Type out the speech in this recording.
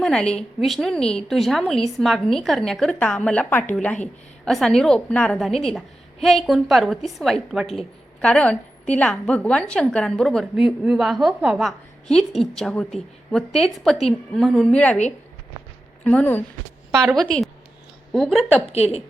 म्हणाले, विष्णूंनी तुझ्या मुलीस मागणी करण्याकरता मला पाठविले आहे, असा निरोप नारदाने दिला. हे ऐकून पार्वतीस वाईट वाटले, कारण तिला भगवान शंकरांबरोबर विवाह व्हावा हीच इच्छा होती व तेच पती म्हणून मिळावे म्हणून पार्वतीने उग्र तप केले.